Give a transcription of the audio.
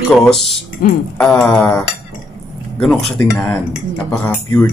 Because, ganun ko siya tingnan. Napaka-pure.